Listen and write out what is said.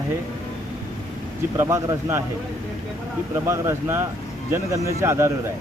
आहे, जी प्रभाग रचना आहे ती प्रभाग रचना जनगणनेच्या आधारावर आहे.